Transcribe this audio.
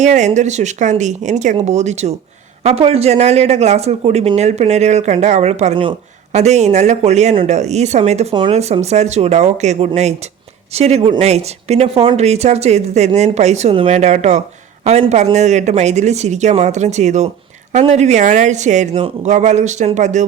ഇയാൾ എന്തൊരു ശുഷ്കാന്തി, എനിക്കങ്ങ് ബോധിച്ചു. അപ്പോൾ ജനാലയുടെ ഗ്ലാസ്സിൽ കൂടി മിന്നൽ പിണരുകൾ കണ്ട് അവൾ പറഞ്ഞു, അതേ, നല്ല കൊള്ളിയാനുണ്ട്. ഈ സമയത്ത് ഫോണിൽ സംസാരിച്ചുകൂടാ. Okay, good night. ശരി, ഗുഡ് നൈറ്റ്. പിന്നെ ഫോൺ റീചാർജ് ചെയ്ത് തരുന്നതിന് പൈസ ഒന്നും വേണ്ട കേട്ടോ. അവൻ പറഞ്ഞത് കേട്ട് മൈഥിലി ചിരിക്കുക മാത്രം ചെയ്തു. അന്നൊരു വ്യാഴാഴ്ചയായിരുന്നു. ഗോപാലകൃഷ്ണൻ പതിവ്.